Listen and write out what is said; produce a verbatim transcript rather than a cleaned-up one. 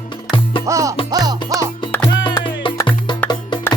Ha ha ha.